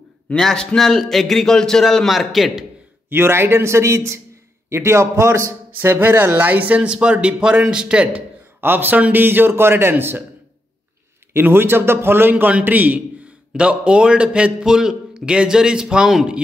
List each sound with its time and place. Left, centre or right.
0.4 s a man's voice: centre
3.1 s a man's voice: right
5.8 s speech: right; by 8.2 s centre
8.5 s a man's voice: right
11.3 s a man's voice: right
13.5 s a man's voice: centre